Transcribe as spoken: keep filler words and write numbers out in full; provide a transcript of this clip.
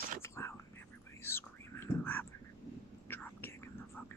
It's loud and everybody's screaming and laughing and drop kicking the fucking.